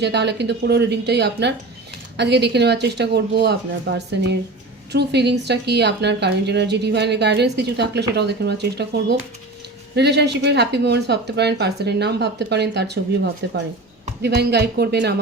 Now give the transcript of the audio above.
তাহলে কিন্তু পুরো রিডিংটাই আপনার। আজকে দেখে নেওয়ার চেষ্টা করব আপনার পার্সনের ট্রু ফিলিংসটা কি, আপনার কারেন্ট এনার্জি, ডিভাইনের গাইডেন্স কিছু থাকলে সেটাও দেখে নেওয়ার চেষ্টা করব। রিলেশনশিপের হ্যাপি মোমেন্টস ভাবতে পারেন, পার্সনের নাম ভাবতে পারেন, তার ছবিও ভাবতে পারেন। ডিভাইন গাইড করবেন।